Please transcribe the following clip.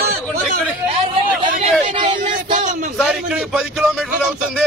Sir ఇక్కడికి 10 కిలోమీటర్లు అవుతుంది.